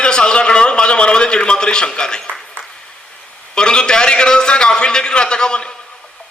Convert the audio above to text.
साजरा करणार आहोत, माझ्या मनामध्ये तीळ मात्रही शंका नाही. परंतु तयारी करत असताना गाफील देखील राहता कामा नये.